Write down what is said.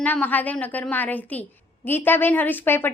મહાદેવનગરમાં રહેતી ગીતાબેન હરીશભાઈ.